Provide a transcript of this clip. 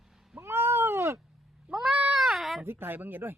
บังมาด บังมา บังพริกไทยบังเหยียดด้วย